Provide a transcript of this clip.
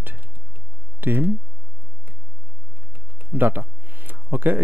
Team data. Okay.